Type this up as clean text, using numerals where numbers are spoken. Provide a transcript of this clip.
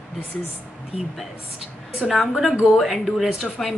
This is the best. So now I'm gonna go and do rest of my